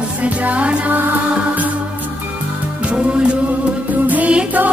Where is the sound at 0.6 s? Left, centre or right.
Right.